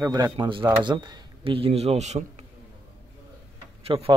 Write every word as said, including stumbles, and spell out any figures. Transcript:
Bırakmanız lazım. Bilginiz olsun. Çok fazla.